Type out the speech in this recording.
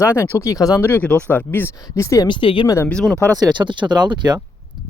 Zaten çok iyi kazandırıyor ki dostlar. Biz listeye misteye girmeden biz bunu parasıyla çatır çatır aldık ya.